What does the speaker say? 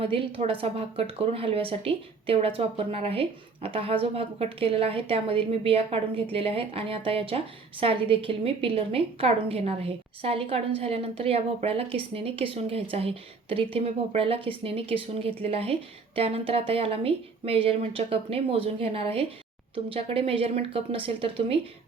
मधील थोडासा भाग कट करून हलव्यासाठी तेवढाच वापरणार आहे. आता हा जो भाग कट केलेला आहे त्यामधील मी बिया काढून घेतलेल्या आहेत आणि आता याच्या साली देखील मी पिलरने काढून घेणार आहे. साली काढून झाल्यानंतर या भोपळ्याला किसणीने किसून घ्यायचं आहे. तर इथे मी भोपळ्याला किसणीने किसून घेतलेलं आहे. त्यानंतर आता याला मी मेजरमेंटच्या कपने मोजून घेणार आहे. तुमच्याकडे मेजरमेंट कप नसेल तर तुम्ही